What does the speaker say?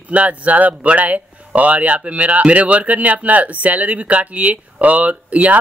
इतना ज्यादा बड़ा है। और यहाँ पे मेरे वर्कर ने अपना सैलरी भी काट लिए। और यहाँ।